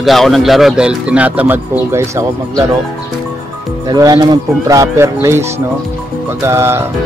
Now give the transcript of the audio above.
Ako naglaro dahil tinatamad po guys ako maglaro. Dahil wala naman pong proper race, no. Pag